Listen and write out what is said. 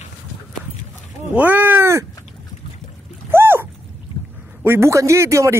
Wih. Wuh. Wih, bukan ji itu, Om Adi.